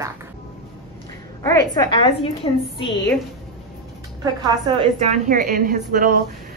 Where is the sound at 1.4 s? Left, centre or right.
Centre.